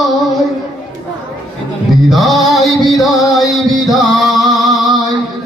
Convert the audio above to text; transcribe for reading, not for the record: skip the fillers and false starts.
বিদায় বিদায় বিদায়।